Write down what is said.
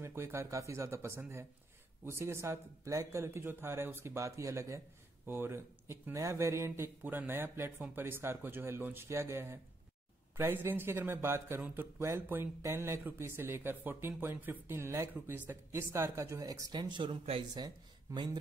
मेरे को ये कार काफ़ी ज़्यादा पसंद है। उसी के साथ ब्लैक कलर की जो थार है उसकी बात ही अलग है और एक नया वेरिएंट, एक पूरा नया प्लेटफॉर्म पर इस कार को जो है लॉन्च किया गया है। प्राइस रेंज की अगर मैं बात करूं तो 12.10 लाख रुपीस से लेकर 14.15 लाख रुपीस तक इस कार का जो है extend showroom price है। महिंद्रा।